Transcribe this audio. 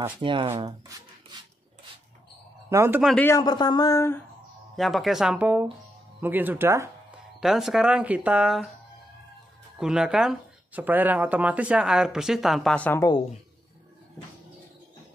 Nah, untuk mandi yang pertama yang pakai sampo mungkin sudah. Dan sekarang kita gunakan sprayer yang otomatis yang air bersih tanpa sampo.